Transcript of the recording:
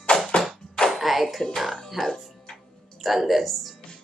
I could not have done this.